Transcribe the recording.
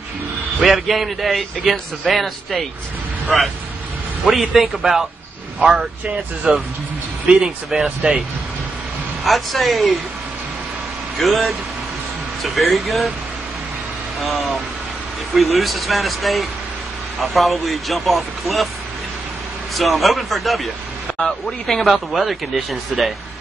We have a game today against Savannah State. Right. What do you think about our chances of beating Savannah State? I'd say good to very good. If we lose to Savannah State, I'll probably jump off a cliff. So I'm hoping for a W. What do you think about the weather conditions today?